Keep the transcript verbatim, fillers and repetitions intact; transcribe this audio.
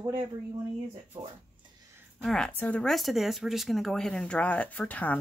Whatever you want to use it for. All right, so the rest of this, we're just gonna go ahead and dry it for time.